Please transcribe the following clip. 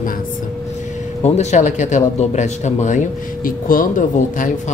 Massa. Vamos deixar ela aqui até ela dobrar de tamanho e quando eu voltar eu falo.